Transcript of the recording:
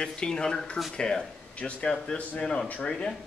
1500 crew cab. Just got this in on trade-in.